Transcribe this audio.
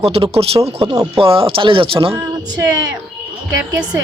কতটুকু করছো, কত চালিয়ে যাচ্ছ না? হচ্ছে গ্যাপ গেছে।